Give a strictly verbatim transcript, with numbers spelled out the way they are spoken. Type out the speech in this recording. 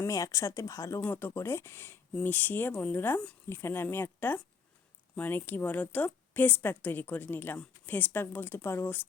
আমি একসাথে ভালো মতো করে মিশিয়ে বন্ধুরা এখানে আমি একটা মানে কি বলতো ফেস প্যাক তৈরি করে নিলাম। ফেস প্যাক বলতে পারো।